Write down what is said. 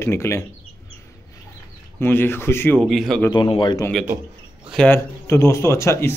निकलें, मुझे खुशी होगी अगर दोनों वाइट होंगे तो। खैर तो दोस्तों, अच्छा इस।